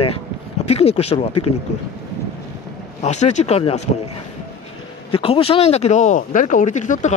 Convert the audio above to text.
ピクニックしとるわ、ピクニック。アスレチックあるね、あそこに。で、こぶ斜面だけど、誰か降りてきとったか。